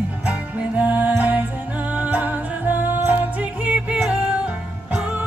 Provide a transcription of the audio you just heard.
With eyes and arms along to keep you.